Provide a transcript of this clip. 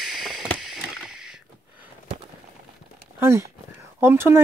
아니, 엄청난.